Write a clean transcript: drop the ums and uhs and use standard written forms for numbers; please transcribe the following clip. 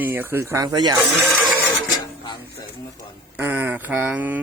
นี่ก็คือคางสยาม ทางเสริมมาก่อน คาง